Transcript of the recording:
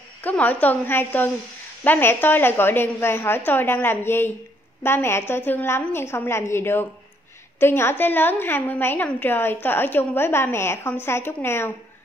Cứ mỗi tuần, 2 tuần, ba mẹ tôi lại gọi điện về hỏi tôi đang làm gì. Ba mẹ tôi thương lắm nhưng không làm gì được. Từ nhỏ tới lớn hai mươi mấy năm trời, tôi ở chung với ba mẹ không xa chút nào.